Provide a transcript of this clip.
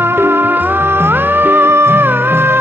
(no speech)